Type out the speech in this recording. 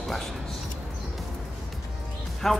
Splashes. How